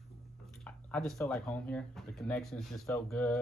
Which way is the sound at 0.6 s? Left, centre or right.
Centre.